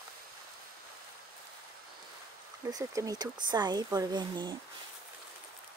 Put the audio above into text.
รู้สึกจะมีทุกไซส์บริเวณนี้